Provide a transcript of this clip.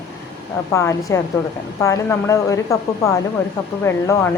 പാല് ചേർത്ത് കൊടുക്കാൻ. പാല് നമ്മൾ 1 കപ്പ് പാലും 1 കപ്പ് വെള്ളവുമാണ്.